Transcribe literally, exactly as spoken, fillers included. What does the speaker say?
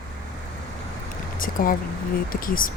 Цікаві такі.